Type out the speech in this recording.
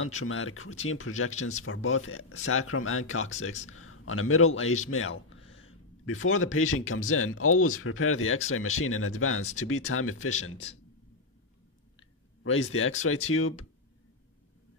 Non-traumatic routine projections for both sacrum and coccyx on a middle-aged male. Before the patient comes in, always prepare the X-ray machine in advance to be time efficient. Raise the X-ray tube.